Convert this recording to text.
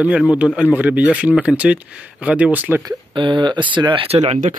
جميع المدن المغربية، فين ما كنتي غادي يوصلك السلعة حتى لعندك.